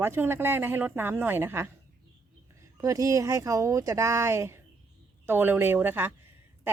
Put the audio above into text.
ว่าช่วงแรกๆนะให้รดน้ำหน่อยนะคะ เพื่อที่ให้เขาจะได้ โตเร็วๆนะคะ